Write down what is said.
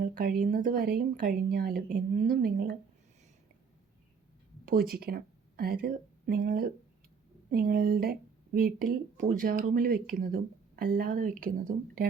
കഴിയുന്നത് വരെയും കഴിഞ്ഞാലും എന്നും നിങ്ങൾ പൂജിക്കണം. അതായത് നിങ്ങൾ നിങ്ങളുടെ വീട്ടിൽ പൂജാ റൂമിൽ വെക്കുന്നതും അല്ലാതെ വെക്കുന്നതും.